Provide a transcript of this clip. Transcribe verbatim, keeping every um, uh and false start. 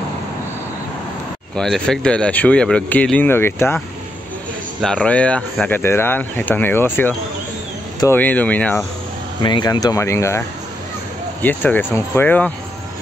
Con el efecto de la lluvia, pero qué lindo que está. La rueda, la catedral, estos negocios, todo bien iluminado. Me encantó Maringá, ¿eh? Y esto que es un juego.